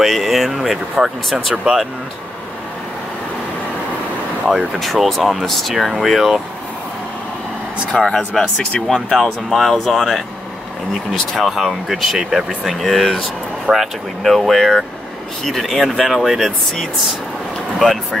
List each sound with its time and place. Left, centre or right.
0.0 s speech: centre
5.0 s speech: centre
7.9 s speech: centre
11.3 s speech: centre
13.7 s speech: right
14.2 s speech: centre